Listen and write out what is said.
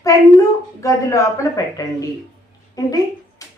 Pen గది లోపల పెట్టండి. ఏంటి?